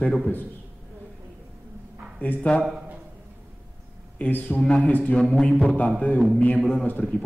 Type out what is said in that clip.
0 pesos. Esta es una gestión muy importante de un miembro de nuestro equipo.